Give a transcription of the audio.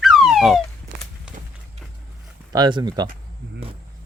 다 됐습니까?